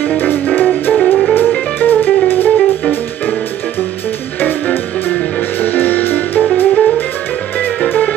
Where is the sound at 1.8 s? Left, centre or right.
Left.